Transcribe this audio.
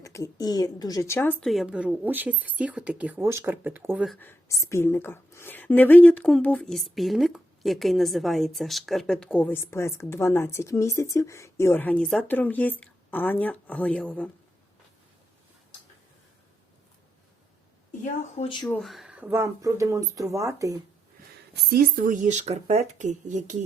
І дуже часто я беру участь в всіх отаких шкарпеткових спільниках. Не винятком був і спільник, який називається «Шкарпетковий сплеск 12 місяців», і організатором є Аня Горєлова. Я хочу вам продемонструвати всі свої шкарпетки, які